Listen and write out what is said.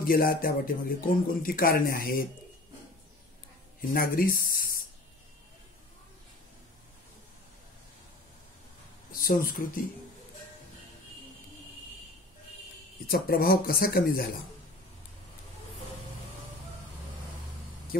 गेला, त्या पाठीमागे कोणकोणती कारणे आहेत, हे नागरी संस्कृती हिचा प्रभाव कसा कमी झाला.